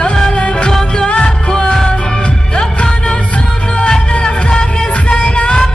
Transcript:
Sole in fondo al cuore, t'ho conosciuto ed ora so che sei.